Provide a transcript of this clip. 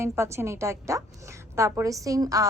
পাচ্ছেন এটা একটা। তারপরে সেম।